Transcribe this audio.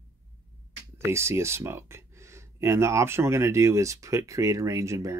They see a smoke. And the option we're going to do is put create a range and bearing.